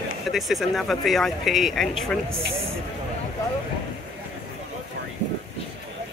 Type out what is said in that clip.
This is another VIP entrance.